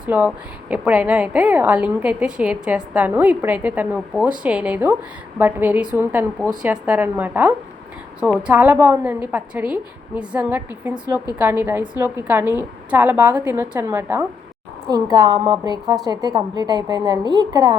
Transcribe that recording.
లో ఎప్పుడైనా అయితే ఆ లింక్ అయితే షేర్ చేస్తాను. ఇప్పుడైతే తను పోస్ట్ చేయలేదు, but very soon తను పోస్ట్ చేస్తారనమాట. సో చాలా బాగుందండి పచ్చడి, నిజంగా టిఫిన్స్లోకి కానీ రైస్లోకి కానీ చాలా బాగా తినొచ్చు అనమాట. ఇంకా మా బ్రేక్ఫాస్ట్ అయితే కంప్లీట్ అయిపోయిందండి. ఇక్కడ.